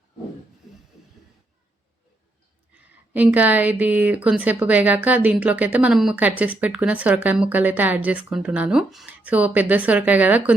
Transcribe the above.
ఇంకా ఇది కొంతసేపు వేగాక దీంట్లోకైతే మనం కట్ చేసి పెట్టుకున్న సొరకాయ ముక్కలు అయితే యాడ్ చేసుకుంటున్నాను. సో పెద్ద సొరకాయ కదా,